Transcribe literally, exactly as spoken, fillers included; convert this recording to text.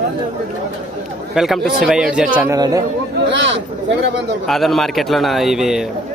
Welcome to Shiva eight Z channel అండి. ఆదోని మార్కెట్లో ఇవి.